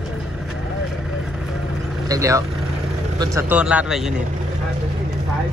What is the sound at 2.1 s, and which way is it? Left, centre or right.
Speech, centre.